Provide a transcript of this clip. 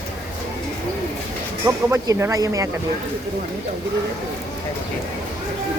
กบก็บ่กินแล้วนะอีแม่ก็ดี